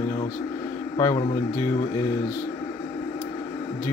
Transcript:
Else. Probably what I'm going to do is do